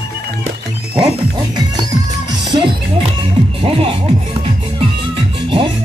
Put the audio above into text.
Hop. Sıp. Hopa. Hop.